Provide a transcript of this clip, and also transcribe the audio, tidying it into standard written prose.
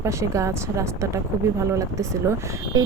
পাশে গাছ, রাস্তাটা খুবই ভালো লাগতেছিল। এই।